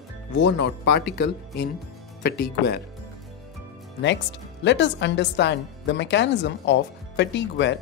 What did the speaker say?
worn out particle in fatigue wear. Next, let us understand the mechanism of fatigue wear.